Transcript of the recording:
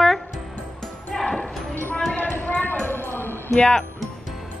Yeah, you finally got the crap out of the lawn. Yep.